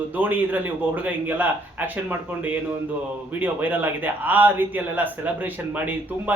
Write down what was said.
ದೋಣಿ ಇದರಲ್ಲಿ ಒಬ್ಬ ಹುಡುಗ ಹಿಂಗೆಲ್ಲ ಆಕ್ಷನ್ ಮಾಡ್ಕೊಂಡು ಏನು ಒಂದು ವಿಡಿಯೋ ವೈರಲ್ ಆಗಿದೆ, ಆ ರೀತಿಯಲ್ಲೆಲ್ಲ ಸೆಲೆಬ್ರೇಷನ್ ಮಾಡಿ ತುಂಬಾ.